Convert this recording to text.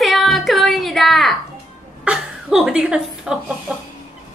안녕하세요, 클로이입니다. 어디 갔어?